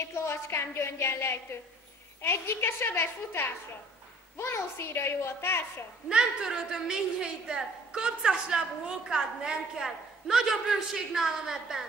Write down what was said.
Lovacskám gyöngyen lejtőt. Egyike sebes futásra, vonószíjra jó a társa. Nem törődöm ményeiddel, kapcáslábú hókád nem kell. Nagy a bőség nálam ebben.